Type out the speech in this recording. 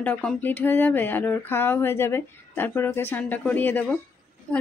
Complete হয়ে যাবে আর ওর খাওয়াও হয়ে যাবে, তারপর ওকে স্নানটা করিয়ে দেবো।